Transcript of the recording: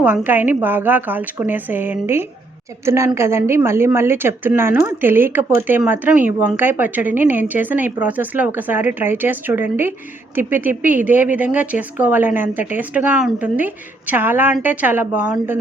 వంకాయని బాగా కాల్చుకునేసేయండి. చెప్తున్నాను కదండి, మళ్ళీ మళ్ళీ చెప్తున్నాను, తెలియకపోతే మాత్రం ఈ వంకాయ పచ్చడిని నేను చేసిన ఈ ప్రాసెస్లో ఒకసారి ట్రై చేసి చూడండి. తిప్పి తిప్పి ఇదే విధంగా చేసుకోవాలని అంత టేస్ట్గా ఉంటుంది. చాలా అంటే చాలా బాగుంటుంది.